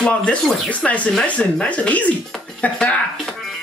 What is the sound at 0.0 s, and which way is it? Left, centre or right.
Speech, centre.